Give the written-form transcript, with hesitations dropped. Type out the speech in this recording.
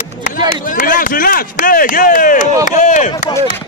Relax, relax, play, game, game.